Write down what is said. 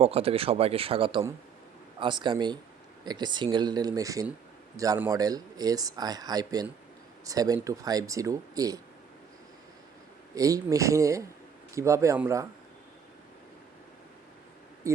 পক্ষ থেকে সবাইকে স্বাগতম। আজকে আমি একটি single needle machine, যার মডেল SI-7250A, এই মেশিনে কিভাবে আমরা